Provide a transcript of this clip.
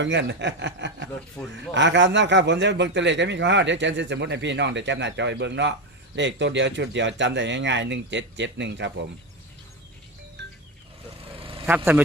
เงิน รถฝุ่นบ่ ครับเนาะครับผมจะเบิ่งตัวเลขกันมีของเฮาเดี๋ยวเขียนใส่สมุดให้พี่น้องได้แคปหน้าจอให้เบิ่งเนาะเลขตัวเดียวชุดเดียวจำได้ง่ายๆ1771ครับผม ครับท่านผู้